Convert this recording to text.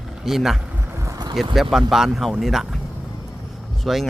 นี่นะ เฮ็ดแบบบ้านๆ เฮานี่นะ สวยงาม